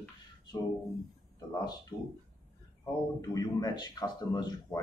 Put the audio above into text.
So the last two, how do you match customers' requirements?